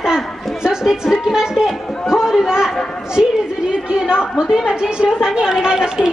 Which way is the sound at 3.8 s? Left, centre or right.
Right.